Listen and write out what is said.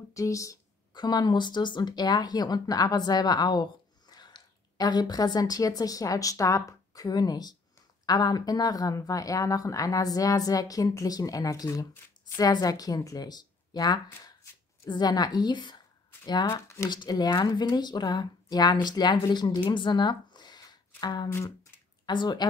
Dich kümmern musstest und er hier unten aber selber auch. Er repräsentiert sich hier als Stabkönig, aber im Inneren war er noch in einer sehr, sehr kindlichen Energie. Sehr, sehr kindlich, ja, sehr naiv, ja, nicht lernwillig oder, ja, nicht lernwillig in dem Sinne. Also er